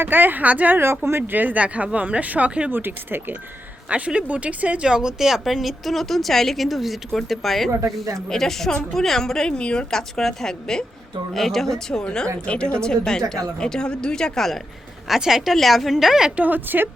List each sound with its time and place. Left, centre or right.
0.0 s speech: right
0.8 s speech: right
1.3 s speech: right
1.6 s speech: right
2.6 s speech: right
3.8 s speech: right
4.8 s speech: centre; by 9.8 s left
9.9 s speech: centre
12.0 s speech: left
15.0 s speech: centre
16.3 s speech: right
16.6 s speech: right